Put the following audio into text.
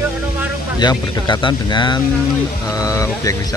Yang berdekatan dengan objek wisata.